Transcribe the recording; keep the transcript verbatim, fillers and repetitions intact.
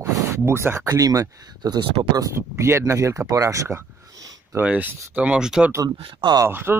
W busach Klimy to to jest po prostu jedna wielka porażka. To jest, to może to, to, o, to.